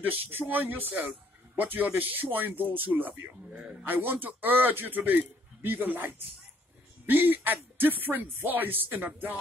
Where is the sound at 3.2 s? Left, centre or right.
Centre.